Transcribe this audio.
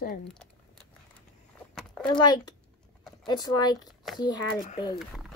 It's like he had a baby.